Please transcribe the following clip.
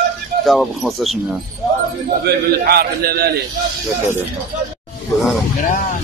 كعبة ب 1500. بالحار بالله. 3000.